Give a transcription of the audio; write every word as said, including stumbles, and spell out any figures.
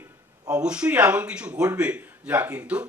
অবশ্যই এমন কিছু ঘটবে যা কিন্তু।